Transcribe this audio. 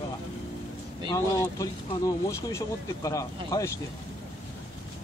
申込書持ってっから返してよ。